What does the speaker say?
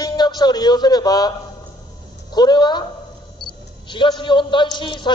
学者に言わせれば、これは東日本大震災。